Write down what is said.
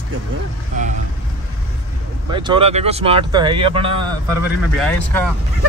हाँ। भाई छोरा देखो स्मार्ट तो है ही अपना, फरवरी में ब्याह है इसका।